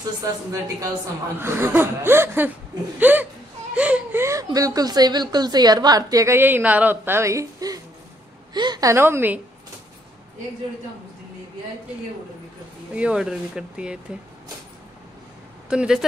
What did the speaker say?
सस्ता सुंदर टिकाऊ सामान तो हमारा। बिल्कुल सही, बिल्कुल सही यार, भारतीय का यही नारा होता है भाई, है ना मम्मी? एक जोड़ी तो हम उस दिन ले भी आए थे, ये ऑर्डर भी कर दिए। ये ऑर्डर भी कर दिए थे। तूने जैसे।